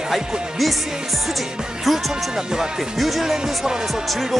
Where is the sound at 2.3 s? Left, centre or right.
Centre.